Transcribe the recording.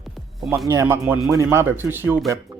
ผมมักแง่มักมวนมื้อนี้มาแบบชิวๆแบบ